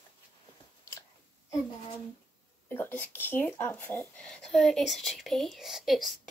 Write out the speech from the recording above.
And then we got this cute outfit. So it's a two-piece. It's